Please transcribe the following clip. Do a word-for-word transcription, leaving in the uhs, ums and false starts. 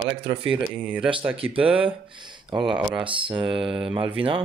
Elektrofir i reszta ekipy, Ola oraz Malwina.